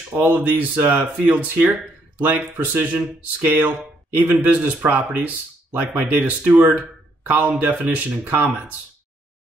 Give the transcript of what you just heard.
All of these fields here, length, precision, scale, even business properties like my data steward, column definition, and comments.